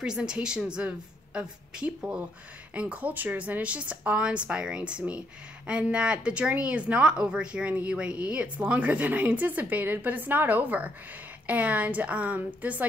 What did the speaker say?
Representations of people and cultures, and it's just awe-inspiring to me. And that the journey is not over here in the UAE. It's longer than I anticipated, but it's not over. And this